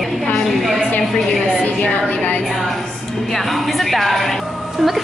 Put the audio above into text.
Stanford USC game at Levi's. Yeah, he's a bad. Look at